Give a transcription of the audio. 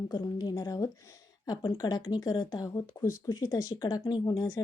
करून घेणार आहोत. आपण कडाकणी करत आहोत. खुसखुशीत अशी कडाकणी होण्यासाठी.